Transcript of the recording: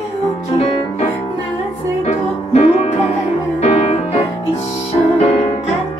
きなぜか迎えて一緒に。